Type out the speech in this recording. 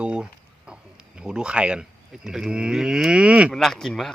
ดู โหดูไข่กัน ไปดู มันน่ากินมาก